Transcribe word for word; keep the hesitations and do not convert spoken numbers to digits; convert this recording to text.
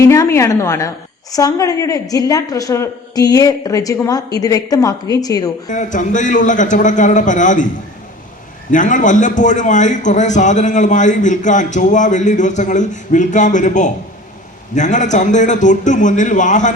ബിനാമിയാണെന്നുമാണ്. സംഘടനയുടെ ജില്ലാ treasurer T A Rejikumar ഇത് വ്യക്തമാക്കുകയും ചെയ്തു. ചന്തയിലുള്ള കച്ചവടക്കാരുടെ പരാതി, ഞങ്ങൾ വല്ലപ്പോഴുമായി കുറേ സാധനങ്ങളുമായി വിൽക്കാൻ ചൊവ്വ വെള്ളി ദിവസങ്ങളിൽ വിൽക്കാൻ വരുമ്പോൾ ഞങ്ങളുടെ ചന്തയുടെ തൊട്ട് മുന്നിൽ വാഹന.